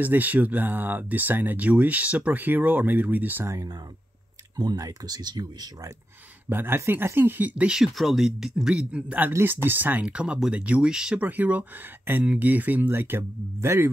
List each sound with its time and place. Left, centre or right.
0.0 s speech: right
4.6 s speech: right
6.5 s speech: right
7.7 s speech: centre
9.4 s speech: right
10.0 s speech: centre
11.1 s speech: right